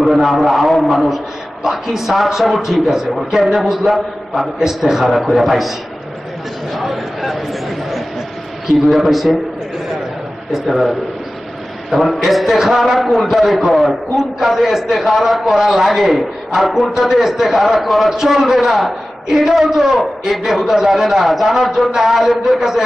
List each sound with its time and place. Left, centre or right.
0.0 s a man's voice: centre
6.7 s a man's voice: centre
10.5 s a man's voice: centre